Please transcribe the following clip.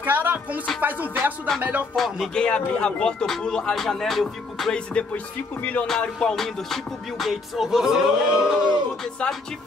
Cara, como se faz um verso da melhor forma. Ninguém abre a porta, eu pulo a janela, eu fico crazy, depois fico milionário com a Windows, tipo Bill Gates. Ou você porque sabe te.